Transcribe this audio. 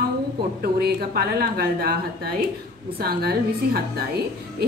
වූ කොට්ට උරේක පළල අඟල් 17යි උස අඟල් 27යි.